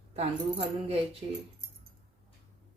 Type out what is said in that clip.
तांदूळ घालून घ्यायचे.